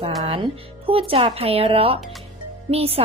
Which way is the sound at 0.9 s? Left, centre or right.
Centre.